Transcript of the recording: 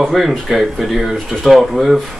Of RuneScape videos to start with.